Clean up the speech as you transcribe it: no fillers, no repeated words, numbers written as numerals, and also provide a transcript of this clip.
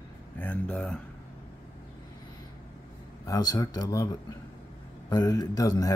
And I was hooked. I love it. But it doesn't have